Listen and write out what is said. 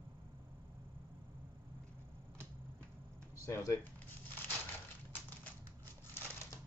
San Jose.